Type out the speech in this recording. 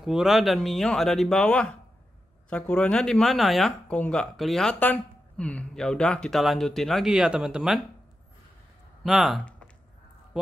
Sakura dan Mio ada di bawah. Sakuranya di mana ya? Kok nggak kelihatan? Ya udah, kita lanjutin lagi ya teman-teman. Nah,